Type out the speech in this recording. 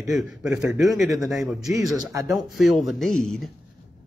Do. But if they're doing it in the name of Jesus, I don't feel the need.